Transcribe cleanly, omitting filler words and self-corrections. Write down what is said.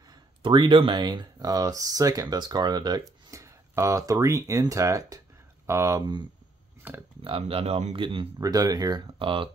3 Domain, second best card in the deck. 3 Intact. I know I'm getting redundant here.